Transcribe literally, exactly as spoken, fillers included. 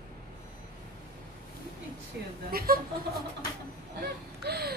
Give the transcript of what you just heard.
Mentira.